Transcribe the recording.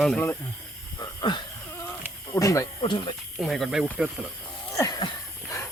ওঠেন ভাই, ওঠেন ভাই। ও মাই গড ভাই, উঠতে হচ্ছে না।